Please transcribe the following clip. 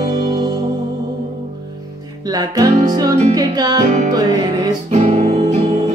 La canción que canto eres tú.